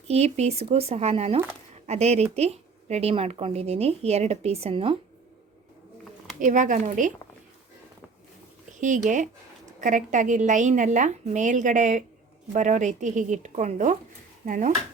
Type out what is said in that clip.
ಈ ಪೀಸ್ಗೂ ಸಹ ನಾನು ಅದೇ ರೀತಿ ರೆಡಿ ಮಾಡ್ಕೊಂಡಿದ್ದೀನಿ ಎರಡು ಪೀಸನ್ನು. ಇವಾಗ ನೋಡಿ, ಹೀಗೆ ಕರೆಕ್ಟಾಗಿ ಲೈನೆಲ್ಲ ಮೇಲ್ಗಡೆ ಬರೋ ರೀತಿ ಹೀಗೆ ಇಟ್ಕೊಂಡು ನಾನು.